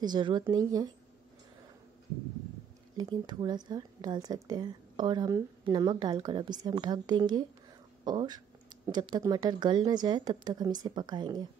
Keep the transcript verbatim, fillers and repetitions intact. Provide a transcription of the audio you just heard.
ज़रूरत नहीं है, लेकिन थोड़ा सा डाल सकते हैं। और हम नमक डालकर अब इसे हम ढक देंगे और जब तक मटर गल ना जाए तब तक हम इसे पकाएंगे।